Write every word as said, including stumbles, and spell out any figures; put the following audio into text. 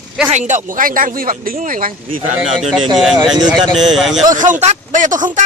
Cái hành động của các anh đang vi phạm đúng không anh? Vi phạm nào tôi đề nghị anh anh cứ tắt đi anh. Tôi không tắt, bây giờ tôi không tắt.